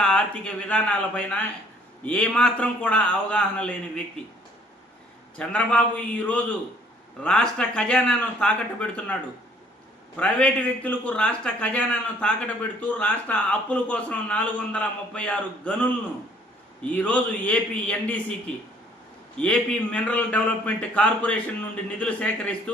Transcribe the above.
ఆర్థిక విధానాలపైన ఏమాత్రం కూడా అవగాహన లేని వ్యక్తి చంద్రబాబు. ఈరోజు రాష్ట్ర ఖజానాను తాకట్టు పెడుతున్నాడు. ప్రైవేటు వ్యక్తులకు రాష్ట్ర ఖజానాను తాకట్టు పెడుతూ రాష్ట్ర అప్పుల కోసం 436 గనులను ఈరోజు AP ఎన్డీసీకి, AP mineral development corporation నుండి నిధులు సేకరిస్తూ.